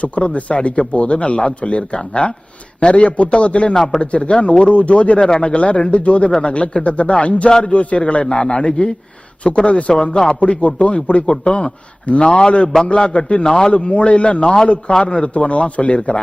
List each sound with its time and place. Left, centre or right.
0.0 s speech: left
10.4 s speech: left
13.4 s a man's voice: centre
13.7 s speech: left